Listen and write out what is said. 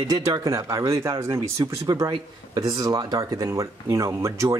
It did darken up. I really thought it was going to be super, super bright, but this is a lot darker than what, you know, majority.